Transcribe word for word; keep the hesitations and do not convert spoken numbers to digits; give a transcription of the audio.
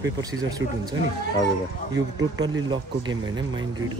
Paper Caesar suit हुन्छ नि। हजुर। यो टोटल्ली लकको गेम होइन, माइन्ड रिड।